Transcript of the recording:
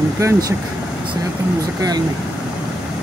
Фонтанчик светомузыкальный.